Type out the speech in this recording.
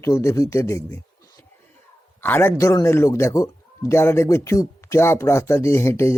চলতে ফিরতে দেখবে। আর এক ধরনের লোক দেখো, যারা দেখবে চুপচাপ রাস্তা দিয়ে হেঁটে।